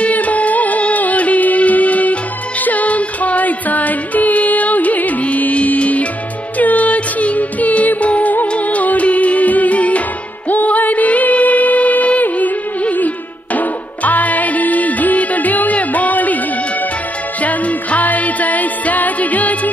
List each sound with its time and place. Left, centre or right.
0.0 s music: left
17.4 s music: left